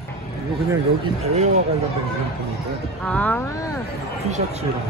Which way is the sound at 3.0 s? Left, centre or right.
Centre.